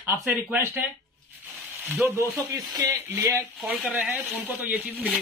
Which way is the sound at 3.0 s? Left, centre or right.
Right.